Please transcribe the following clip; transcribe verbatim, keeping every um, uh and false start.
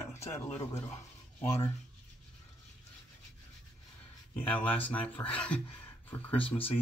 Let's add a little bit of water. Yeah, last night for for Christmas Eve.